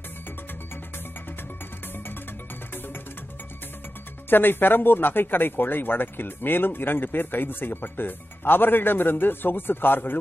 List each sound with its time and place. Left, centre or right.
4.3 s speech: left